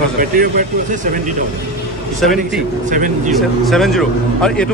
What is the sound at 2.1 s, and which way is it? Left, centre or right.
Speech, centre.